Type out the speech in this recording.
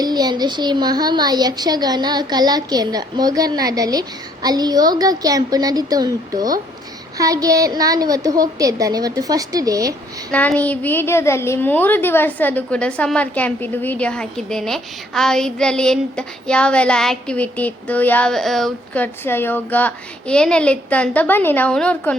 ಎಲ್ಲಿ ಅಂದರೆ ಶ್ರೀ ಮಹಾಮಾಯಿ ಯಕ್ಷಗಾನ ಕಲಾಕೇಂದ್ರ ಮೊಗರ್ನಾಡಲ್ಲಿ. ಅಲ್ಲಿ ಯೋಗ ಕ್ಯಾಂಪ್ ನಡೀತಾ ಉಂಟು. ಹಾಗೆ ನಾನಿವತ್ತು ಹೋಗ್ತಾ ಇದ್ದೇನೆ. ಇವತ್ತು ಫಸ್ಟ್ ಡೇ. ನಾನು ಈ ವಿಡಿಯೋದಲ್ಲಿ 3 ದಿವಸದ್ದು ಕೂಡ ಸಮ್ಮರ್ ಕ್ಯಾಂಪಿದು ವಿಡಿಯೋ ಹಾಕಿದ್ದೇನೆ. ಇದರಲ್ಲಿ ಎಂತ ಯಾವೆಲ್ಲ ಆ್ಯಕ್ಟಿವಿಟಿ ಇತ್ತು, ಯಾವ ಉತ್ಕರ್ಷ ಯೋಗ ಏನೆಲ್ಲ ಇತ್ತು ಅಂತ ಬನ್ನಿ ನಾವು ನೋಡ್ಕೊಂಡು.